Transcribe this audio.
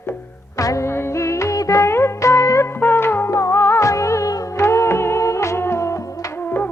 അല്ലീതൾ തൽപ്പവുമായി.